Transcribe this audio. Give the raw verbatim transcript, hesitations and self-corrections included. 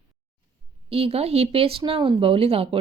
ಈಗ ಈ ಪೇಸ್ಟ್ನ ಒಂದು ಬೌಲಿಗೆ ಹಾಕೊಳ್ಳಿ.